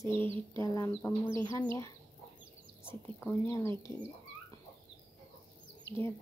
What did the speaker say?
Masih dalam pemulihan ya. Si Tikonya lagi dia.